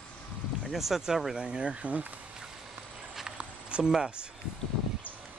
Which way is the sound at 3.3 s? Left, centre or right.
Centre.